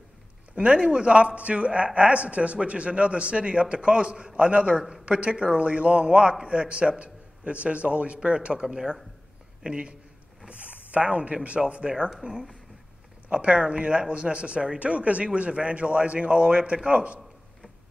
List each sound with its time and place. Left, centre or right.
0.7 s a man's voice: right
8.6 s speech: centre
11.9 s speech: centre
13.3 s a man's voice: right